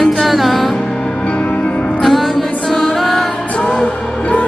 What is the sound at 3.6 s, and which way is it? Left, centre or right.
Music, left.